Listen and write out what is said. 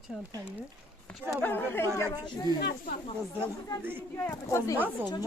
Çantayı. Olmaz olmaz.